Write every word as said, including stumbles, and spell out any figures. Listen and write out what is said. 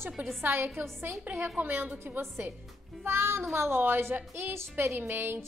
Tipo de saia que eu sempre recomendo que você vá numa loja e experimente.